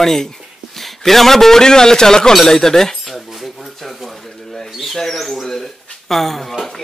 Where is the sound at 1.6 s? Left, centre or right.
Left.